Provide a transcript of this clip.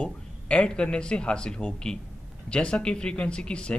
Add करने से हासिल होगी। जैसा कि फ्रीक्वेंसी की।